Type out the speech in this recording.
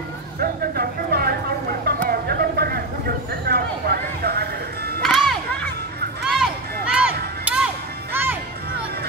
Xin trân trọng kính mời ông Nguyễn Văn Hồ, giám đốc bán hàng khu vực sẽ trao phần quà dành cho hai gia đình.